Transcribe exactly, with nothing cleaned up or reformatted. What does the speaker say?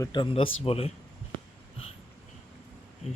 টান্ডাস বলে।